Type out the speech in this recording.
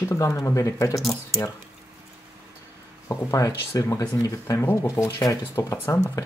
Защита данной модели 5 атмосфер. Покупая часы в магазине VIPTime.ru, вы получаете 100%